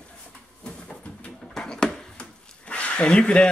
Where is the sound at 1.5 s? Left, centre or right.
Centre.